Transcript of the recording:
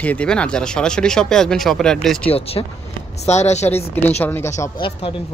দিবেন। আর যারা সরাসরি শপে আসবেন, শপের অ্যাড্রেসটি হচ্ছে Saira saris, green Swarnika, shop F13।